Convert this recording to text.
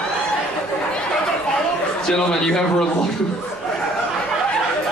Gentlemen, you have reluctance.